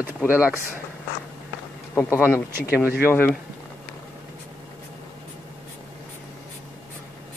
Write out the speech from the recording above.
Typu relaks z pompowanym odcinkiem lędźwiowym.